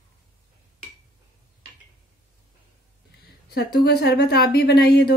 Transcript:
सत्तू का शरबत आप भी बनाइए।